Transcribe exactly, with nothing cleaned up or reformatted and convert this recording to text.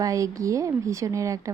বা এগিয়ে ভীষণের একটা।